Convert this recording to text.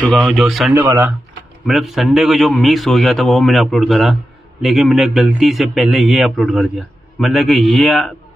चुका हूँ जो संडे वाला, मतलब संडे को जो मिस हो गया था वो मैंने अपलोड करा, लेकिन मैंने गलती से पहले ये अपलोड कर दिया, मतलब कि ये।